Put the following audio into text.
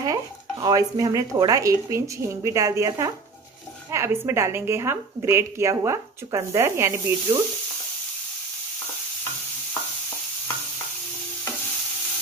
है और इसमें हमने थोड़ा 1 पिंच हींग भी डाल दिया था। अब इसमें डालेंगे हम ग्रेट किया हुआ चुकंदर यानी बीटरूट।